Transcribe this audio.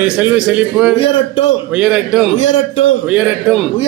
செல்வ செழிப்பு உயரட்டும். உயரட்டும். உயரட்டும். உயரட்டும்.